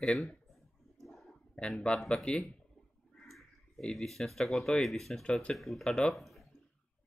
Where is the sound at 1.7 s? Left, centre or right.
Centre.